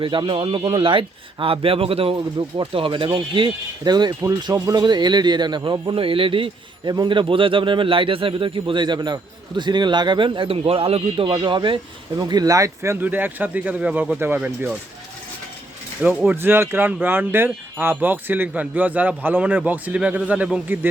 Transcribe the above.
আপনি অন্য কোনো লাইট ব্যবহার করতে করতে হবে না। এবং কি এটা কিন্তু ফুল সম্পূর্ণ কিন্তু এলইডি, এটা না সম্পূর্ণ এলইডি, এবং এটা বোঝা যাবে না লাইট আছে না ভিতরে কি বোঝাই যাবে না। শুধু সিলিংয়ে লাগাবেন, একদম ঘর আলোকিতভাবে হবে এবং কি লাইট ফ্যান দুইটা একসাথে কিন্তু ব্যবহার করতে পারবেন ভিউয়ার্স। এবং অরিজিনাল ক্রাউন ব্র্যান্ডের box ceiling fan viewers, যারা ভালো মানের box ceiling fan কিনতে চান এবং কি।